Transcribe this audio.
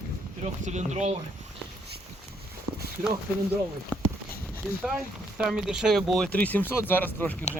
Трьохциліндровий. Трьохциліндровий. Сінтай. Самі дешеві були 3700, зараз трошки вже.